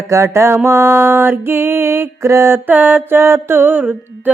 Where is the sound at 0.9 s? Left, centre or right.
Right.